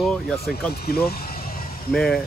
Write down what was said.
Ya 50 kilo, mais.